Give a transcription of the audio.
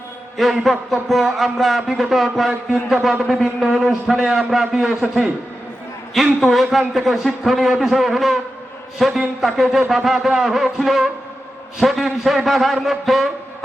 এই বক্তব্য আমরা বিগত কয়েকদিন যাবৎ বিভিন্ন অনুষ্ঠানে আমরা দিয়ে এসেছি। কিন্তু এখান থেকে শিক্ষণীয় বিষয় হলো, সেদিন তাকে যে বাধা দেওয়া হয়েছিল, সেদিন সেই বাধার মধ্যে।